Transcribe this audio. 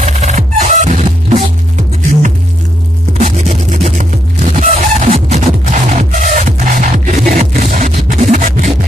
(no speech)